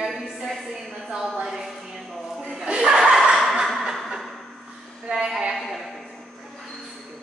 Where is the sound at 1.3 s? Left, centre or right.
Centre.